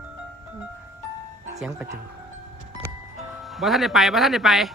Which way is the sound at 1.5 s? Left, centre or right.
Centre.